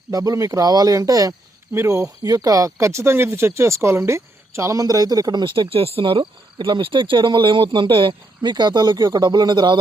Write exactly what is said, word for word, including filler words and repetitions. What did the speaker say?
డబ్బులు మీకు రావాలి అంటే మీరు ఈ యొక్క ఖచ్చితంగా ఇది చెక్ చేసుకోవాలండి. చాలామంది రైతులు ఇక్కడ మిస్టేక్ చేస్తున్నారు. ఇట్లా మిస్టేక్ చేయడం వల్ల ఏమవుతుందంటే మీ ఖాతాలోకి ఒక డబ్బులు అనేది రాదు.